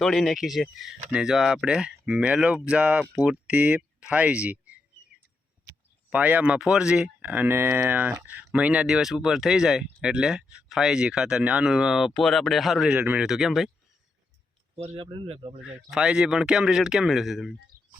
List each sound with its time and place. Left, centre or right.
0.0 s speech: centre
6.1 s speech: centre
12.1 s speech: centre
12.9 s speech: centre
13.2 s speech: centre
14.9 s speech: right
15.9 s speech: centre